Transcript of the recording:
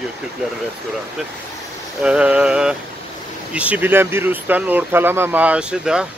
Göktürklerin restoranı. İşi bilen bir ustanın ortalama maaşı da